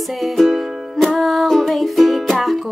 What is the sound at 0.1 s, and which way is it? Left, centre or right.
Music, centre.